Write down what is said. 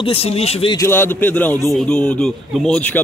Todo esse lixo veio de lá do Pedrão, do Morro dos